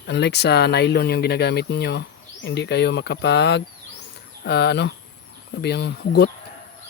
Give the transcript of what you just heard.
Unlike sa nylon yung ginagamit niyo, hindi kayo makapag ano, sabi yung hugot.